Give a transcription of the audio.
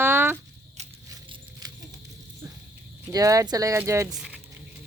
George, salay ka, George.